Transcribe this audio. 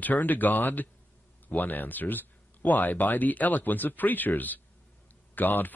Turn to God? One answers, why, by the eloquence of preachers. God.